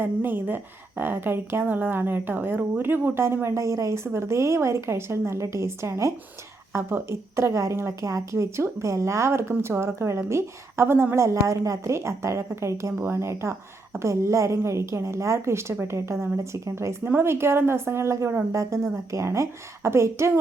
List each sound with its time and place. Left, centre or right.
0.0 s speech: right
18.5 s speech: right